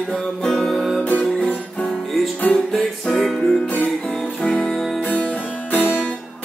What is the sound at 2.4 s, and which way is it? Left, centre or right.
Music, left.